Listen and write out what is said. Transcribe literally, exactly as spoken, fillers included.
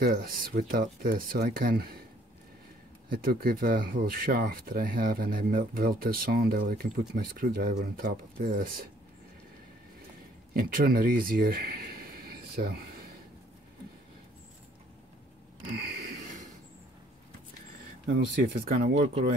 This without this, so I can, I took a little shaft that I have and I weld this on that way I can put my screwdriver on top of this and turn it easier. So I will see if it's gonna work or I